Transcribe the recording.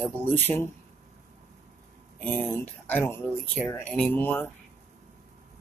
Evolution, and I don't really care anymore.